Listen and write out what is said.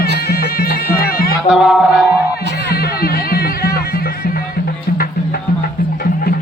మందవాసన.